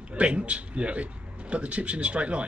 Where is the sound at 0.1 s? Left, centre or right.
Right.